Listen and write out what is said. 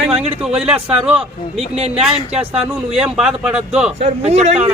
అంగడితో వదిలేస్తారు, నీకు నేను న్యాయం చేస్తాను, నువ్వేం బాధపడద్దు.